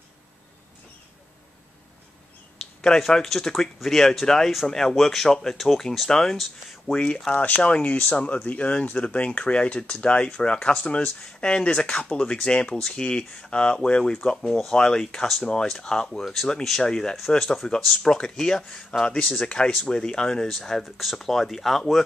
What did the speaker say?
G'day folks, just a quick video today from our workshop at Talking Stones. We are showing you some of the urns that have been created today for our customers, and there's a couple of examples here where we've got more highly customized artwork. So let me show you that. First off, we've got Sprocket here. This is a case where the owners have supplied the artwork.